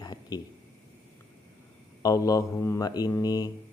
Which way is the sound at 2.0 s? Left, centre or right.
Centre.